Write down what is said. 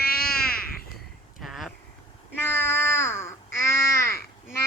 ครับ นออา